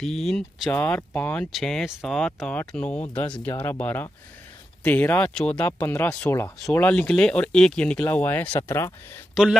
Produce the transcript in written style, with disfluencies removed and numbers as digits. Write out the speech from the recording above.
3 4 5 6 7 8 9 10 11 12 13 14 15 16, 16 निकले और एक ये निकला हुआ है 17। तो।